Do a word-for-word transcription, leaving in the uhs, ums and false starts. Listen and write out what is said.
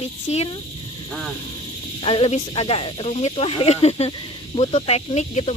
Licin, Ah. lebih agak rumit lah. Ah. Butuh teknik gitu.